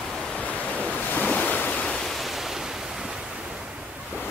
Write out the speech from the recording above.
(no speech)